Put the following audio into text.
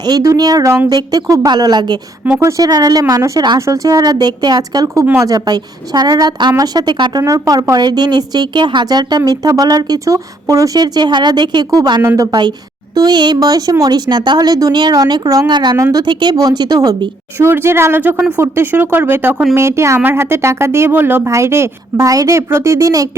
এই দুনিয়ার রং দেখতে খুব ভালো লাগে। মুখোশের আড়ালে মানুষের আসল চেহারা দেখতে আজকাল খুব মজা পাই। সারা রাত আমার সাথে কাটানোর পর পরের দিন স্ত্রীকে হাজারটা মিথ্যা বলার কিছু পুরুষের চেহারা দেখে খুব আনন্দ পাই। তুই এই বয়সে মরিস না, তাহলে দুনিয়ার অনেক রং আর আনন্দ থেকে বঞ্চিত হবি। সূর্যের আলো যখন ফুটতে শুরু করবে তখন মেয়েটি আমার হাতে টাকা দিয়ে বলল, ভাইরে ভাইরে, প্রতিদিন একটু।